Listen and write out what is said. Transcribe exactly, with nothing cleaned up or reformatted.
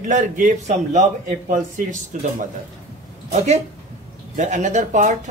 Peddler gave some love apple seeds to the mother. Okay, the another part.